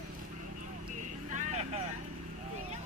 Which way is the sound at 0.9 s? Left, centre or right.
Right.